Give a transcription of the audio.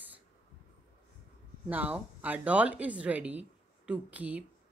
Now our doll is ready to keep.